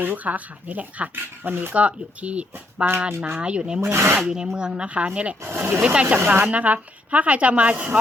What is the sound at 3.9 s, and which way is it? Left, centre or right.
Speech, right.